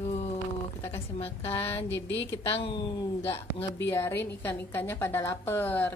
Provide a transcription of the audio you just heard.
Tuh, kita kasih makan. Jadi kita nggak ngebiarin ikan-ikannya pada lapar.